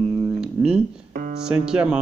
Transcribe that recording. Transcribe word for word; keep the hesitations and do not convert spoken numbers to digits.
Mi cinquième.